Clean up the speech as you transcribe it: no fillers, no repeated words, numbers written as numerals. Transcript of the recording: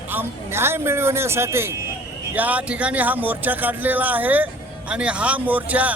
न्याय मिळवण्यासाठी या ठिकाणी हा मोर्चा काढलेला आहे आणि हा मोर्चा.